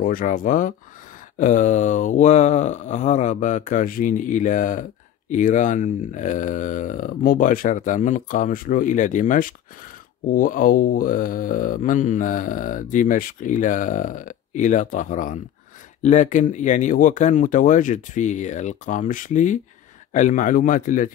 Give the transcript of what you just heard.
روجافا، وهرب كاجين إلى إيران مباشرة من قامشلو إلى دمشق، أو من دمشق إلى طهران. لكن يعني هو كان متواجد في القامشلي. المعلومات التي